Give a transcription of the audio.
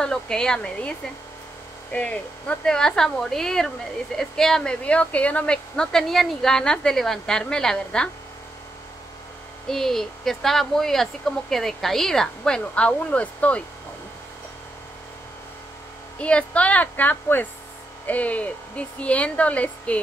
Lo que ella me dice, no te vas a morir, me dice. Es que ella me vio que yo no tenía ni ganas de levantarme, la verdad. Y que estaba muy así como que decaída. Bueno, aún lo estoy. Y estoy acá pues diciéndoles que